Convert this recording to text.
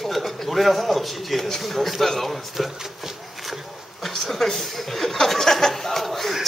노래랑 상관없이 뒤에는. 스타일 나오는 스타일.